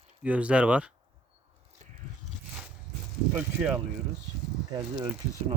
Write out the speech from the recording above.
Gözler var. Ölçüyü alıyoruz. Terzi ölçüsünü.